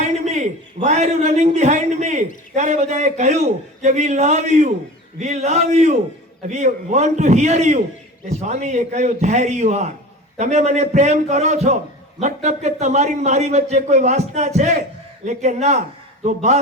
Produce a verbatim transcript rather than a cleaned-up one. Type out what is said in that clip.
Me? Why are you running behind me? ત્યારે બધાએ કહ્યું કે we love you, we love you, we want to hear you. એટલે સ્વામીએ કહ્યું, there you are. તમે મને પ્રેમ કરો છો, મતલબ કે તમારી ને મારી વચ્ચે કોઈ વાસના છે? એટલે કે ના. તો બસ.